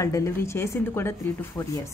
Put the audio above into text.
Delivery చేసింది కూడా 3 to 4 years.